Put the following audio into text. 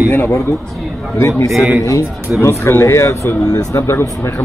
هنا برضو Redmi 7A، النسخة اللي هي في ال Snapdragon.